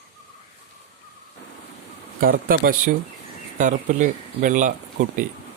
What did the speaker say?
കറുത്ത പശു, കറുപ്പിൽ വെള്ള കുട്ടി.